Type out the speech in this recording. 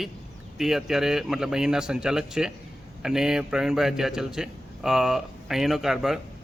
તે અત્યારે મતલબ અહીંના સંચાલક છે અને પ્રવીણભાઈ અત્યાચલ છે. અહીંનો કારભાર.